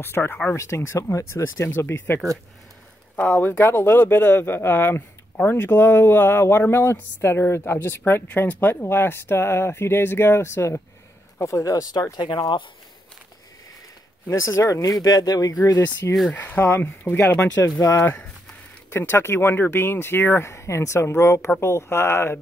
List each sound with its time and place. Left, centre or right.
0.0 s speech: left
0.6 s speech: left
3.2 s speech: left
11.3 s speech: left
14.3 s speech: left
16.3 s speech: left
17.6 s speech: left
18.9 s speech: left
20.4 s speech: left